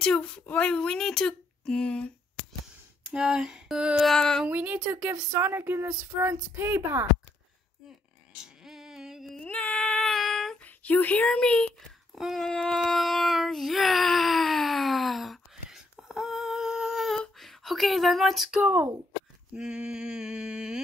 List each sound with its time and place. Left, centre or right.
0.0 s speech: centre
3.2 s mantra: centre
4.5 s a woman's voice: right
5.4 s speech: right
8.6 s female singing: centre
9.5 s a sound: left
10.1 s child singing: centre
10.6 s a sound: left
11.2 s speech: centre
12.4 s child singing: centre
17.4 s speech: centre
18.6 s a woman's voice: right
19.5 s mantra: centre